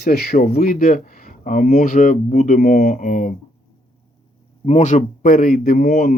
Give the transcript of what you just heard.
Що вийде, а може, перейдемо.